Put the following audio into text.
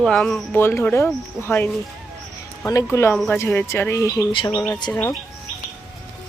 আম বোল ধরেও হয়নি, অনেকগুলো আম গাছ হয়েছে। আর এই হিমসাগর গাছের আম।